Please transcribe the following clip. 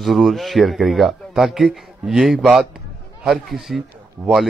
ज़रूर शेयर करिएगा, ताकि ये बात हर किसी वाले।